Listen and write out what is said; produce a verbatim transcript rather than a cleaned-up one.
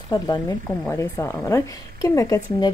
فضلا منكم وليس امرا. كما كنتمنى.